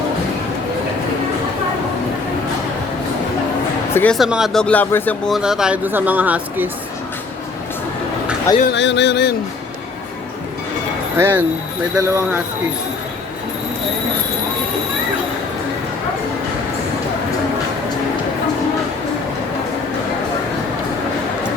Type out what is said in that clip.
Sige, sa mga dog lovers yung pumunta tayo dun sa mga huskies. Ayun, ayun, ayun, ayun. Ayan, may dalawang huskies.